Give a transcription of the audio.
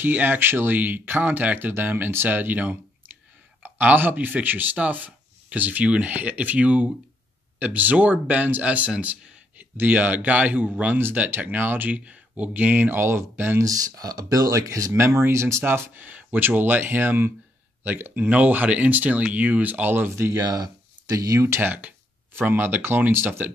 He actually contacted them and said, you know, I'll help you fix your stuff, because if you absorb Ben's essence, the guy who runs that technology will gain all of Ben's ability, like his memories and stuff, which will let him like know how to instantly use all of the UTech from the cloning stuff that